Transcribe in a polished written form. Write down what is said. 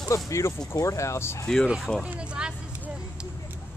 What a beautiful courthouse. Beautiful.